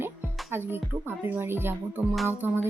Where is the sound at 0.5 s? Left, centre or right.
Right.